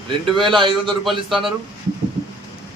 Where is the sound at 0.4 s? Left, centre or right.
Centre.